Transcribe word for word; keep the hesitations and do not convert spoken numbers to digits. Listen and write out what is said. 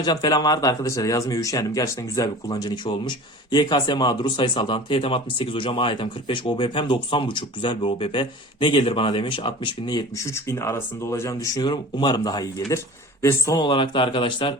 Falan vardı arkadaşlar, yazmaya üşendim. Gerçekten güzel bir kullanıcı nicki olmuş. Y K S mağduru sayısaldan T Y T M altmış sekiz hocam, A Y T M kırk beş, O B P'm doksan buçuk, güzel bir O B P. Ne gelir bana demiş. altmış bin ile yetmiş üç bin arasında olacağını düşünüyorum. Umarım daha iyi gelir. Ve son olarak da arkadaşlar.